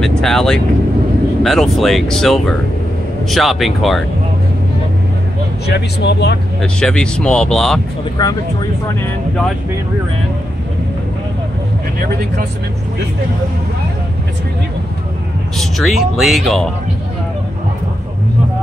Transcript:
Metallic metal flake silver shopping cart. Chevy small block. A Chevy small block. So the Crown Victoria front end, Dodge van rear end, and everything custom in between. It's street legal. Street legal.